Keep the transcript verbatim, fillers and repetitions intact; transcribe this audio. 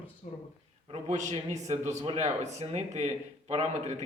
Робоче місце дозволяє оцінити параметри.